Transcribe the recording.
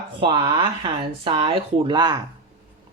ขวาหารซ้ายคูณราก